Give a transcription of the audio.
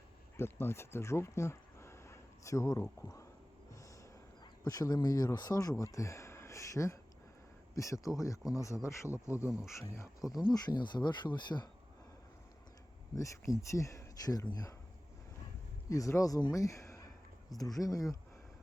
15 жовтня цього року. Почали ми її розсаджувати ще після того, як вона завершила плодоношення. Плодоношення завершилося десь в кінці червня. І зразу ми з дружиною.